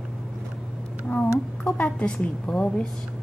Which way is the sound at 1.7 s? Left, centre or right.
Centre.